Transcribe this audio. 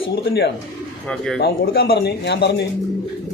സുഹൃത്തിന്റെയാണ്. അവൻ കൊടുക്കാൻ പറഞ്ഞ്, ഞാൻ പറഞ്ഞ്.